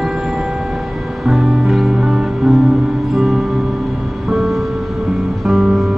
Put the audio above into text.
(no speech)